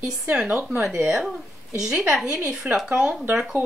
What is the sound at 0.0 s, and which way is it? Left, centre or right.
Speech, centre.